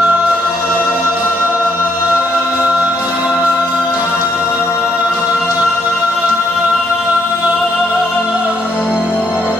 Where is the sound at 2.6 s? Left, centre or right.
Centre.